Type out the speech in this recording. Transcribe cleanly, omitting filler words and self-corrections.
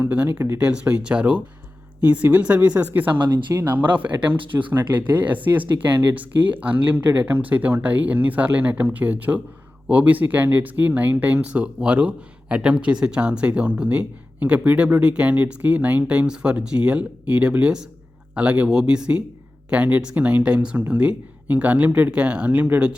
ఉంటుందని ఇక్కడ డీటెయిల్స్లో ఇచ్చారు. ఈ సివిల్ సర్వీసెస్కి సంబంధించి number of attempts చూసుకున్నట్లయితే ఎస్సీ ఎస్టీ క్యాండిడేట్స్కి అన్లిమిటెడ్ అటెంప్ట్స్ అయితే ఉంటాయి, ఎన్నిసార్లు అయినా అటెంప్ట్ చేయొచ్చు. ఓబీసీ క్యాండిడేట్స్కి 9 టైమ్స్ వారు అటెంప్ట్ చేసే ఛాన్స్ అయితే ఉంటుంది. ఇంకా పీడబ్ల్యూడీ క్యాండిడేట్స్కి 9 times for GL, EWS, అలాగే ఓబీసీ క్యాండిడేట్స్కి 9 టైమ్స్ ఉంటుంది. ఇంకా అన్లిమిటెడ్.